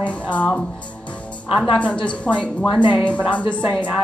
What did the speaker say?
I'm not going to just point one name, but I'm just saying